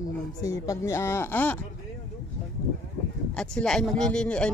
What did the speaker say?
Sipag ni Aa. At sila ay maglilinis, ay.